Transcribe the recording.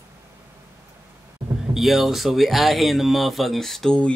Yo, so we out here in the motherfucking studio.